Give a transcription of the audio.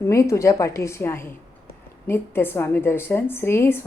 मी तुझ्या पाठीशी आहे. नित्य स्वामी दर्शन. श्री.